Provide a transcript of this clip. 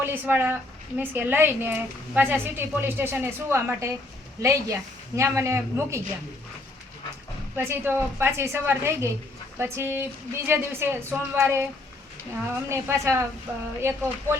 પોલીસવાળા મીન્સ કે લઈને પાછા સિટી પોલીસ સ્ટેશને સુવા માટે લઈ ગયા. ત્યાં મને મૂકી ગયા. પછી તો પાછી સવાર થઈ ગઈ. પછી બીજે દિવસે સોમવારે અમને પાછા એક પોલીસ.